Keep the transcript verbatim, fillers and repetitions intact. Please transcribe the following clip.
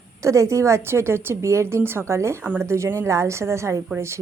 তো দেখতেই পাচ্ছ, এটা হচ্ছে বিয়ের দিন সকালে আমরা দুজনে লাল সাদা শাড়ি পরেছি।